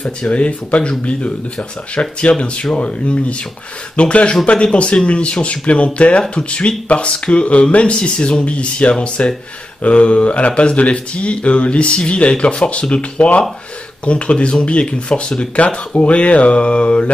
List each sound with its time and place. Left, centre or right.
0.3 s speech: left
2.0 s speech: left
2.8 s speech: left